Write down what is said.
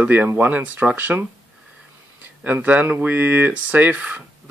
LDM1 instruction, and then we save